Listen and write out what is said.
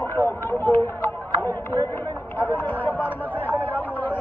S'il vous plaît, restez avec nous.